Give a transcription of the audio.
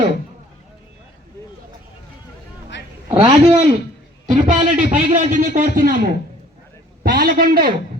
రాజువల్ తిరుపాలరెడ్డి పైకి రావాల్సింది కోరుతున్నాము. పాలకొండ.